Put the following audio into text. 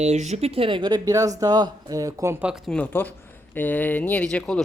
Jüpiter'e göre biraz daha kompakt bir motor. Niye diyecek olursanız.